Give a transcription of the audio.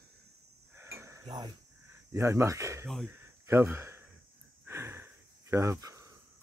ใหญ่ ใหญ่มาก ใหญ่ ครับ ครับ.